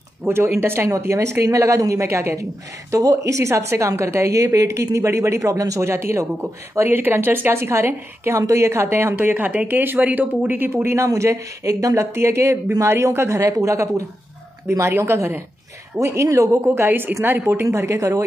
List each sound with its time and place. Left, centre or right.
0.2 s a woman's voice: right
2.9 s a woman's voice: right
5.9 s a woman's voice: right
10.7 s a woman's voice: right
11.1 s a woman's voice: right
16.0 s a woman's voice: right
16.6 s a woman's voice: right